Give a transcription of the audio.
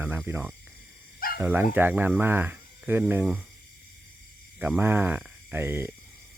นะพี่น้อง แล้วหลังจากนั้นมาคืนหนึ่ง ก็มาไอ